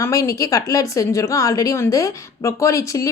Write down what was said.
நம்ம இன்றைக்கி கட்லெட் செஞ்சுருக்கோம். ஆல்ரெடி வந்து ப்ரொக்கோலி சில்லி.